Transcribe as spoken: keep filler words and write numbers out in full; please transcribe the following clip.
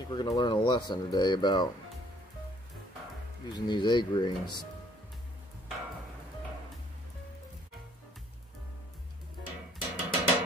We're gonna learn a lesson today about using these egg rings.